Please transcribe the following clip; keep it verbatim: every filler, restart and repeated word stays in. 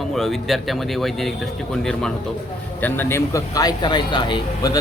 मुळं विद्यार्थ्यामध्ये वैज्ञानिक दृष्टिकोन निर्माण होतो. त्यांना नेमकं काय करायचं आहे, बदल.